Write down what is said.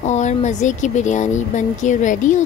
और मज़े की बिरयानी बन के रेडी हो।